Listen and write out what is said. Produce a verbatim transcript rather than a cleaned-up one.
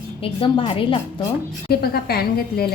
एकदम भारी लागतो. ते बघा, पॅन घेतलेलं.